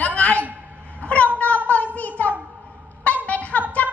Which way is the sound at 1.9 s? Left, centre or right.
Left.